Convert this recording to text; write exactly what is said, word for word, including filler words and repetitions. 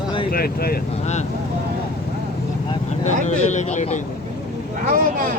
Try try. అంటే వెళ్ళలేక late అయింది.